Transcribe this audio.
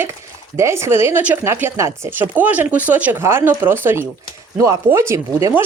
Десь хвилиночок на 15, щоб кожен кусочок гарно просолів. Ну а потім будемо